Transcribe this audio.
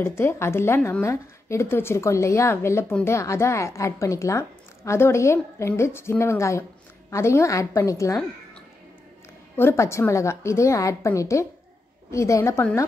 எடுத்து அதில் நம்ம எடுத்து வச்சுருக்கோம் இல்லையா வெள்ளைப்பூண்டு, அதை ஆட் பண்ணிக்கலாம். அதோடையே 2 சின்ன வெங்காயம் அதையும் ஆட் பண்ணிக்கலாம். ஒரு பச்சை மிளகாய் இதையும் ஆட் பண்ணிவிட்டு இதை என்ன பண்ணணும்னா